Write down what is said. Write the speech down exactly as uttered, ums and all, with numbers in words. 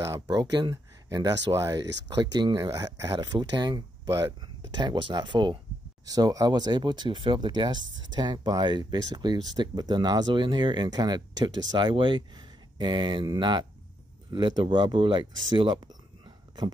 uh, broken, and that's why it's clicking. I had a full tank, but the tank was not full. So I was able to fill up the gas tank by basically stick with the nozzle in here and kinda tilt it sideways and not let the rubber like seal up.